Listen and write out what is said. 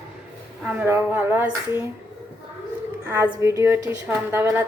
আমরাও ভালো আছি। আজ ভিডিওটি সন্ধ্যাবেলা।